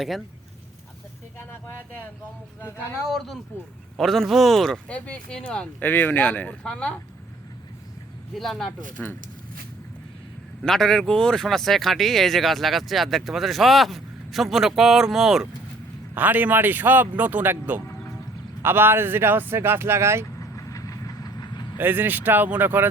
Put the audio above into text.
দেখেন। ঠিকানা Arjunpur. Arjunpur. AB union. AB ইউনিয়নে। লালপুর থানা, জেলা নাটোর। নাটোরের গুড় শোনাচ্ছে খাঁটি। এই যে গাছ লাগাচ্ছে, আর দেখতে পাচ্ছেন সব সম্পূর্ণ কর মোর হাঁড়ি মাড়ি সব নতুন একদম। আবার যেটা হচ্ছে গাছ লাগাই, এই জিনিসটাও মনে করেন।